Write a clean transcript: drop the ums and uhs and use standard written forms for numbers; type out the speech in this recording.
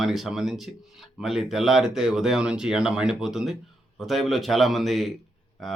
సంబంధించి మళ్ళీ తెల్లారితే ఉదయం నుంచి ఎండ మండిపోతుంది. ఉతైబులో చాలామంది.